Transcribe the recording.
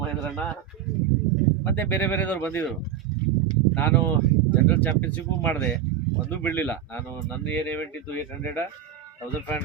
ಮಹೇಂದ್ರಣ್ಣ ಮತ್ತು ಬೇರೆ ಬೇರೆದವ್ರು ಬಂದಿದ್ದರು. ನಾನು ಜನರಲ್ ಚಾಂಪಿಯನ್ಶಿಪ್ಪು ಮಾಡಿದೆ, ಒಂದೂ ಬಿಡಲಿಲ್ಲ ನಾನು. ನನ್ನ ಏನು ಇವೆಂಟ್ ಇತ್ತು, 800, 1500.